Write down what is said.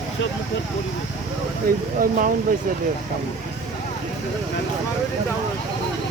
এই ওই মাউন্ট বাইসে।